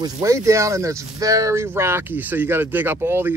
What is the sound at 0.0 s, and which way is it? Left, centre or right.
Speech, centre.